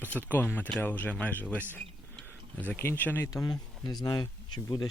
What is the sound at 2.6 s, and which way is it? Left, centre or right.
Speech, left.